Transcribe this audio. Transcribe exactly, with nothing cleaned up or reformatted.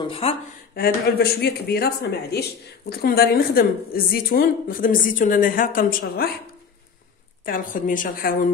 الحار. هذه العلبة شوية كبيرة بصح معليش. قلت لكم داري نخدم الزيتون، نخدم الزيتون أنا هكا مشرح تاع الخدمة نشرحه.